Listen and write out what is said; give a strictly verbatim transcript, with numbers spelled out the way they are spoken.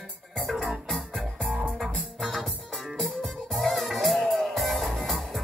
(no speech)